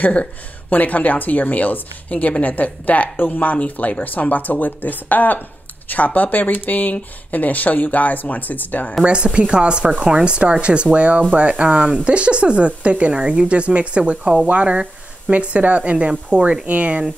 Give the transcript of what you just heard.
When it comes down to your meals and giving it that umami flavor. So I'm about to whip this up, chop up everything, and then show you guys once it's done. Recipe calls for cornstarch as well, but this just is a thickener. You just mix it with cold water, mix it up, and then pour it in.